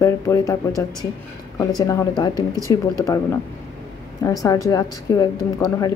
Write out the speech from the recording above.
পরে তারপর যাচ্ছি কলেজে, না হলে তো আর তুমি কিছুই বলতে পারবো না। আর স্যার যদি আজকেও একদম গণহারে।